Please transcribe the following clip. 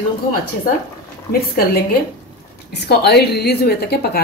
को हम अच्छे से मिक्स कर लेंगे। इसका ऑयल रिलीज हुए तक पका।